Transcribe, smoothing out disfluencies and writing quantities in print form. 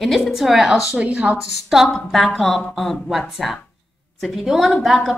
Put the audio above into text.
In this tutorial, I'll show you how to stop backup on WhatsApp. So if you don't want to back up